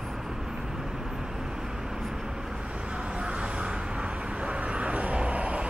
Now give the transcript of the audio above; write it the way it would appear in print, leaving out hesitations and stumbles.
(no speech)